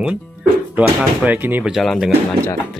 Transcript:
Doakan proyek ini berjalan dengan lancar.